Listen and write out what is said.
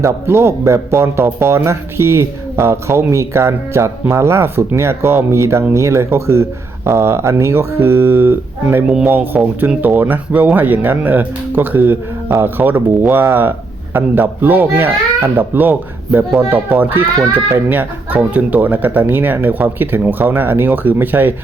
ดับโลกแบบปอนด์ต่อปอนด์นะที่เขามีการจัดมาล่าสุดเนี่ยก็มีดังนี้เลยก็คือ อันนี้ก็คือในมุมมองของจุนโตนะว่าอย่างนั้นก็คือเขาระบุว่าอันดับโลกเนี่ยอันดับโลกแบบปอนด์ต่อปอนด์ที่ควรจะเป็นเนี่ยของจุนโตะนากาตานิเนี่ยในความคิดเห็นของเขานะอันนี้ก็คือไม่ใช่